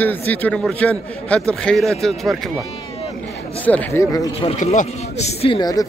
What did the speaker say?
الزيتون مرجان، هاد الخيرات تبارك الله. الحليب تبارك الله 60,000.